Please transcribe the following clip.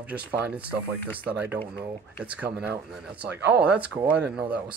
Just finding stuff like this that I don't know it's coming out, and then it's like, oh, that's cool. I didn't know that was.